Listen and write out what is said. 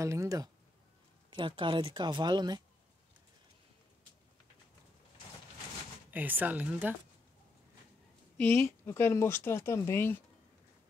Linda, ó, que é a cara de cavalo, né? Essa linda. E eu quero mostrar também.